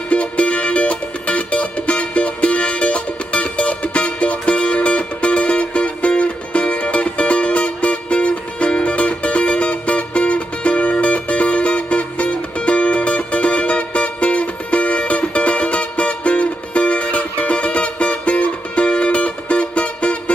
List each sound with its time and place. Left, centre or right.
0.1 s music: left